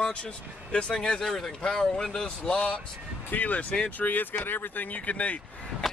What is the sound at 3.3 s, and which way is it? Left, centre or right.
Speech, left.